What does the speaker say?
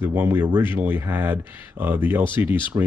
The one we originally had, the LCD screen.